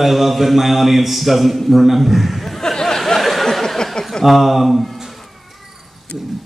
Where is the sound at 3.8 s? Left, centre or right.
Left.